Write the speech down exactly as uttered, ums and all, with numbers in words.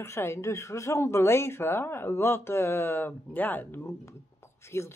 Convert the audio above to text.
Zijn. Dus we zullen beleven wat, uh, ja, vierentwintig.